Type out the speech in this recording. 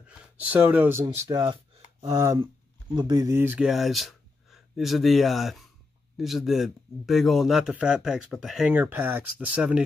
Sotos and stuff, will be these guys. These are the big old, not the fat packs, but the hanger packs, the 70